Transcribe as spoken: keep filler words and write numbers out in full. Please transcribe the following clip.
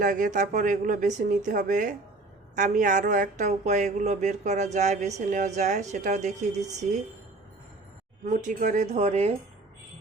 লাগে, তারপর এগুলো বেছে নিতে হবে। আমি আরও একটা উপায় এগুলো বের করা যায়, বেছে নেওয়া যায়, সেটাও দেখিয়ে দিচ্ছি। মুঠি করে ধরে।